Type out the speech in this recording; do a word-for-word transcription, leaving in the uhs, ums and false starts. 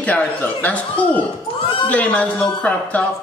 Character. That's cool. You get a nice little crop top.